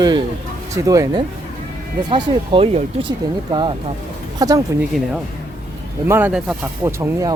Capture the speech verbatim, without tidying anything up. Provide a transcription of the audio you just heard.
지도에는. 근데 사실 거의 열두 시 되니까 다 파장 분위기네요. 웬만한 데 다 닫고 정리하고.